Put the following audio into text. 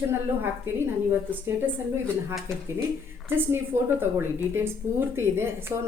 ಹಾಕ್ತೀನಿ ನಾನು ಇವತ್ತು, ಸ್ಟೇಟಸಲ್ಲೂ ಇದನ್ನು ಹಾಕಿರ್ತೀನಿ. ಜಸ್ಟ್ ನೀವು ಫೋಟೋ ತೊಗೊಳ್ಳಿ, ಡೀಟೇಲ್ಸ್ ಪೂರ್ತಿ ಇದೆ. ಸೊ.